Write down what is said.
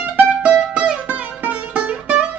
(no speech)